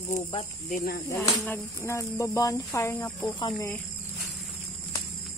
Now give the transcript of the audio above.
Gubat din na. Yan, nagbo-bonfire na po kami.